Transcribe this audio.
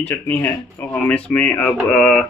चटनी है तो हम इसमें अब।